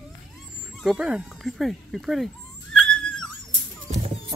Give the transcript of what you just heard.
Go Baron, go be pretty, be pretty.